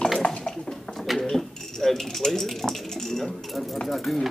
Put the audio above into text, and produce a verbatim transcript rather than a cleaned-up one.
And he, and he played it, you know? I, I, I do.